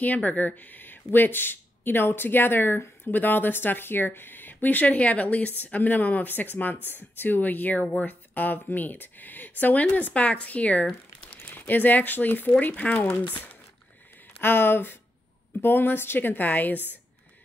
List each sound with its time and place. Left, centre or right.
0.0 s speech: left
14.4 s speech: left